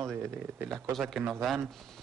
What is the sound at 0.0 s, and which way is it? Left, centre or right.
Speech, right.